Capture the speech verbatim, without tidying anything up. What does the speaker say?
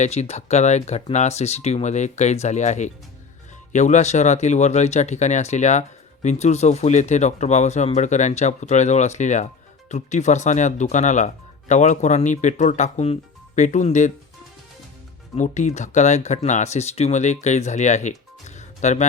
याची धक्कादायक घटना C C T व्हीमध्ये कैद झाली आहे. येवला शहरातील वर्दळीच्या ठिकाणी असलेल्या विंचूर चौफुल येथे डॉक्टर बाबासाहेब आंबेडकर यांच्या पुतळ्याजवळ असलेल्या तृप्ती फरसाण या दुकानाला टवाळखोरांनी पेट्रोल टाकून पेटून देत मोठी धक्कादायक घटना C C T व्हीमध्ये कैद झाली आहे. दरम्यान.